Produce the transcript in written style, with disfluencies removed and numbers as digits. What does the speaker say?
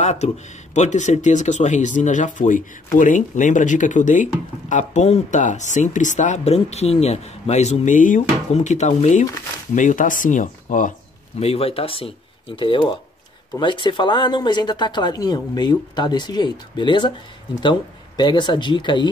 Pode ter certeza que a sua resina já foi. Porém, lembra a dica que eu dei? A ponta sempre está branquinha, mas o meio, como que tá o meio? O meio tá assim, ó, ó. O meio vai tá assim, entendeu? Ó. Por mais que você fale, ah, não, mas ainda tá clarinha, o meio tá desse jeito, beleza? Então, pega essa dica aí.